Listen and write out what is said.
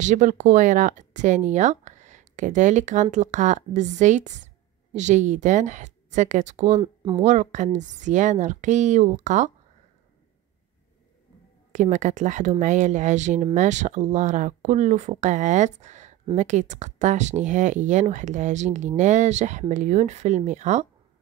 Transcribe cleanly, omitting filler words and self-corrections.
نجيب الكويره الثانية كذلك غنطلقها بالزيت جيدا حتى كتكون مورقه مزيان رقيقه. كما كتلاحظوا معايا العجين ما شاء الله راه كله فقاعات، ما كيتقطعش نهائيا، واحد العجين اللي ناجح 100%.